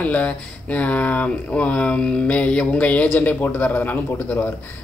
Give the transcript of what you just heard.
இல்லை உங்கள் ஏஜென்ட்டே போட்டு தர்றதுனாலும் போட்டு தருவார்.